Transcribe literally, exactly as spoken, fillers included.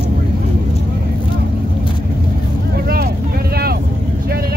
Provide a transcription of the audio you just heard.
Hold on. Shut it off. Shut it